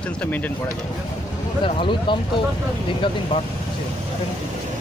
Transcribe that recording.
ডিস্টেন্সটা মেনটেন করা যায়। স্যার, আলুর দাম তো দিনকার দিন বাড়ছে।